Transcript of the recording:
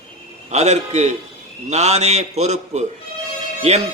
அதற்கு நானே பொறுப்பு. என்